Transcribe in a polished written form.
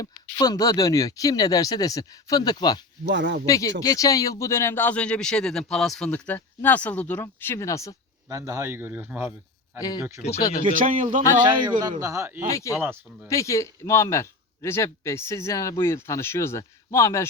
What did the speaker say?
Fındığı dönüyor. Kim ne derse desin. Fındık var. Var abi. Var, çok. Peki geçen yıl bu dönemde az önce bir şey dedim Palas fındıkta. Nasıldı durum? Şimdi nasıl? Ben daha iyi görüyorum abi. Hani döküm. Bu kadar. Geçen yıldan daha iyi Geçen yıldan görüyorum. daha iyi Peki. Palas fındığı. Peki Muammer, Recep Bey sizinle bu yıl tanışıyoruz da. Muammer.